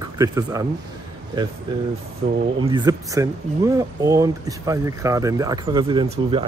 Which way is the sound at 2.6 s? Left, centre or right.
Centre.